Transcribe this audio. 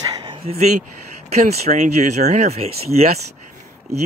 The constrained user interface. Yes, you